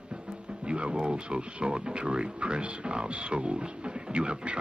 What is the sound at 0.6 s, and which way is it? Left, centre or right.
Speech, right.